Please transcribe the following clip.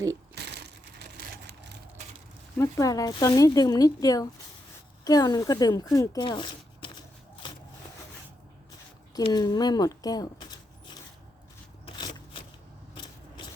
ไม่เป็นไร ตอนนี้ดื่มนิดเดียว แก้วหนึ่งก็ดื่มครึ่งแก้ว กินไม่หมดแก้ว